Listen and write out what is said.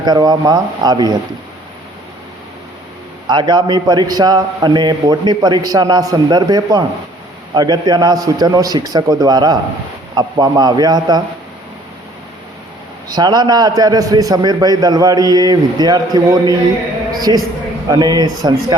કરવામાં આવી હતી. આગામી પરીક્ષા અને બોર્ડની પરીક્ષાના સંદર્ભે પણ અગત્યના સૂચનો શિક્ષકો દ્વારા આપવામાં આવ્યા હતા. શાળાના આચાર્ય શ્રી સમીરભાઈ દલવાડીએ વિદ્યાર્થીઓની શિસ્ત અને સંસ્કાર.